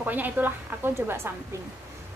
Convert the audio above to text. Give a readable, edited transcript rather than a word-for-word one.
Pokoknya itulah, aku coba Somethinc.